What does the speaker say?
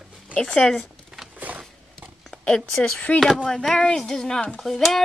It says free AA batteries, does not include batteries.